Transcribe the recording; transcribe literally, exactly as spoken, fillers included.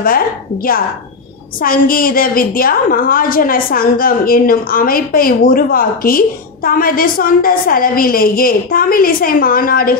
யார்? சங்கீத வித்யா மகாஜன சங்கம் என்னும் அமைப்பை உருவாக்கி தமது சொந்த செலவிலேயே தமிழிசை மாநாடு.